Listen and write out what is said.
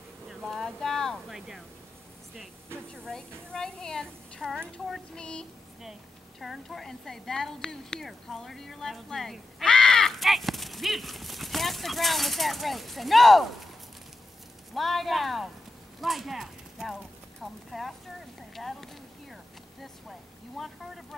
No. Lie down. Lie down. Stay. Put your rake in your right hand. Turn towards me. Stay. Turn toward and say, that'll do here. Call her to your left leg. That'll do here. Ah! Hey! Beauty! Tap the ground with that rake. Say, no! Lie down. Lie down. Now come past her and say, that'll do here. This way. You want her to break.